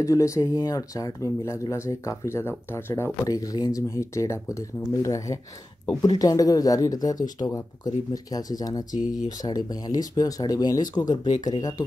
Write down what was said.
जुले से ही है और चार्ट में मिला जुला से काफ़ी ज़्यादा उतार चढ़ाव और एक रेंज में ही ट्रेड आपको देखने को मिल रहा है। ऊपरी ट्रेंड अगर जारी रहता है तो स्टॉक आपको करीब मेरे ख्याल से जाना चाहिए ये 42.5 पे, और 42.5 को अगर ब्रेक करेगा तो।